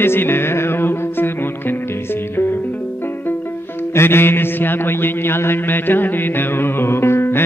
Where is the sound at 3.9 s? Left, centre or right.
Left.